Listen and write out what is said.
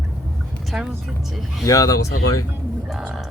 잘못했지. 미안하다고 사과해.